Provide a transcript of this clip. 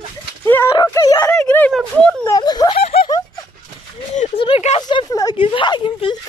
Jag råkade göra en grej med bollen. Så det kanske flög iväg en bit.